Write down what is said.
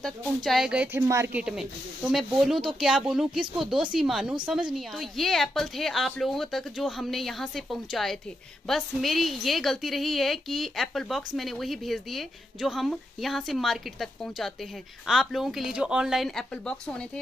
तक पहुंचाए गए थे मार्केट में। तो मैं बोलूं तो क्या बोलूं, किसको दोषी मानूं, समझ नहीं आ रहा। तो ये एप्पल थे आप लोगों तक जो हमने यहाँ से पहुंचाए थे। बस मेरी ये गलती रही है कि एप्पल बॉक्स मैंने वही भेज दिए जो हम यहाँ से मार्केट तक पहुंचाते हैं। आप लोगों के लिए जो online Apple box होने थे।